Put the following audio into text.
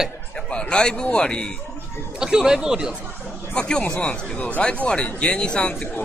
やっぱライブ終わり、あ、今日ライブ終わりなんですか？まあ今日もそうなんですけど、ライブ終わり芸人さんってこう、